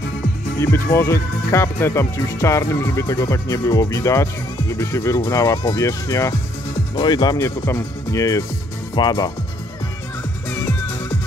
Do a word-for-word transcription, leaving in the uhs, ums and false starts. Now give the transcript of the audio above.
I być może kapnę tam czymś czarnym, żeby tego tak nie było widać, żeby się wyrównała powierzchnia. No i dla mnie to tam nie jest wada.